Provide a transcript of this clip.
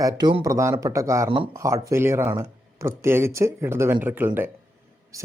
ഏറ്റവും പ്രധാനപ്പെട്ട കാരണം ഹാർട്ട് ഫെയിലിയർ ആണ്, പ്രത്യേകിച്ച് ഇടത് വെൻട്രിക്കിളിൻ്റെ.